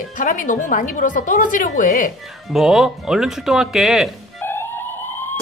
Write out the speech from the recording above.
바람이 너무 많이 불어서 떨어지려고 해. 뭐? 얼른 출동할게.